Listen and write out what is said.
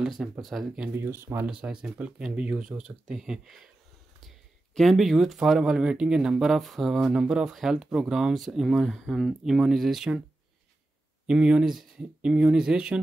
Sample size can be used, smaller size sample can be used हो सकते हैं। Can be used for evaluating a number of health programs, immunization.